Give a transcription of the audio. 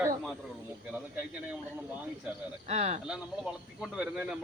മാത്രമേ ഉള്ളൂ മൂക്കേറ്. അത് കഴിഞ്ഞിട്ടുണ്ടെങ്കിൽ നമ്മളൊരെണ്ണം വാങ്ങിച്ചാ വേറെ. അല്ല, നമ്മൾ വളർത്തിക്കൊണ്ട് വരുന്നതിന്.